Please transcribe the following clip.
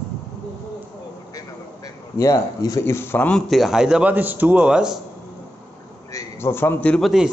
Oh, 10 hours, 10 or Yeah, if from Hyderabad it's 2 hours. From Tirupati.